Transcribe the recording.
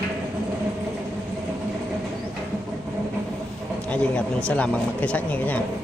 Hai viên gạch mình sẽ làm bằng mặt cây sắt nha cả nhà.